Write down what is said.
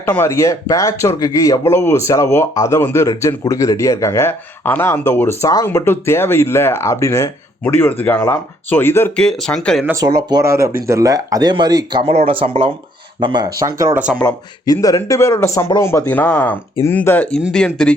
மாதிரியே பேட்ச் ஒர்க்குக்கு எவ்வளவு செலவோ அதை வந்து ரெட் ஜெயண்ட் கொடுக்க ரெடியாக இருக்காங்க. ஆனால் அந்த ஒரு சாங் மட்டும் தேவையில்லை அப்படின்னு முடிவு எடுத்துருக்காங்களாம். ஸோ இதற்கு சங்கர் என்ன சொல்ல போகிறாரு அப்படின்னு தெரில. அதே மாதிரி கமலோட சம்பளம், நம்ம சங்கரோட சம்பளம், இந்த ரெண்டு பேரோட சம்பளமும் பார்த்தீங்கன்னா இந்த இந்தியன் 3.